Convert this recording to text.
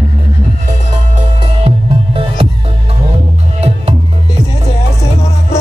Di JRC ora.